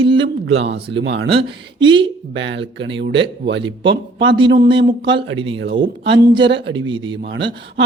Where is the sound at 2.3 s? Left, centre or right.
Right.